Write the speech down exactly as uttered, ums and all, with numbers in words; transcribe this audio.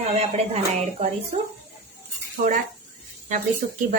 હવે આપણે ધાણા એડ કરીશું થોડા. આપણી સૂકી.